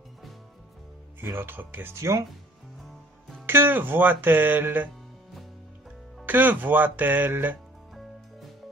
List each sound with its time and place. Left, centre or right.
1.2 s speech: right
3.4 s speech: right
6.2 s speech: right